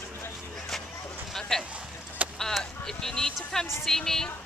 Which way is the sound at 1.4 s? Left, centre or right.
Centre.